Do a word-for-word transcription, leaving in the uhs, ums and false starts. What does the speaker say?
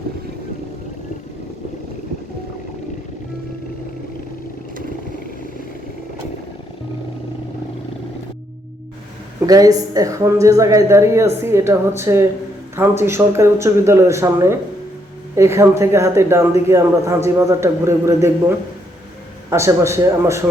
Guys, এখন যে জায়গায় দাঁড়িয়ে আছি এটা হচ্ছে থানচি সরকারি উচ্চ বিদ্যালয়ের সামনে। এখান থেকে হাতে ডান দিকে আমরা থানচি বাজারটা ঘুরে ঘুরে দেখব। আশেপাশে আমার সঙ্গে।